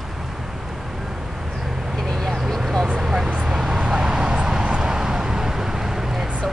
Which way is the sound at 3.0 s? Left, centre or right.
Centre.